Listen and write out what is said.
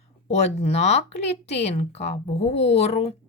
Одна клітинка вгору.